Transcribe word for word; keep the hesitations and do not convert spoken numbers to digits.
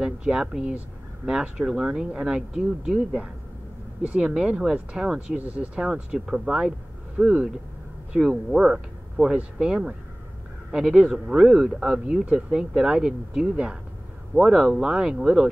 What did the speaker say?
Japanese master learning, and I do do that. You see, a man who has talents uses his talents to provide food through work for his family. And it is rude of you to think that I didn't do that. What a lying little